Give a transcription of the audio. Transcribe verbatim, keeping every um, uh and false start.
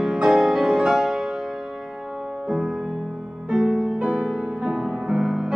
(no speech)